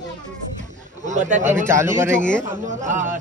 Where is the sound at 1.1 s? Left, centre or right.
Right.